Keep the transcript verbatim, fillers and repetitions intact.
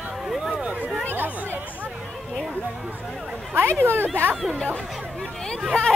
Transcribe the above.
Yeah. I had to go to the bathroom though. You did? Yeah.